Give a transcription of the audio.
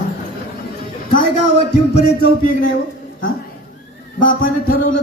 काय गावात ठेवून पर्यंत उपयोग नाही हो. हा, बापाने ठरवलं.